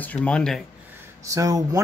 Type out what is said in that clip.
Monday. So one